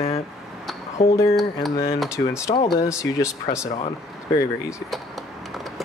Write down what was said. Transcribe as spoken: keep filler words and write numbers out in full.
That holder, and then to install this, you just press it on. It's very, very easy.